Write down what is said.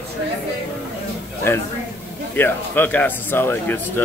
And yeah, fuck ISIS, all that good stuff.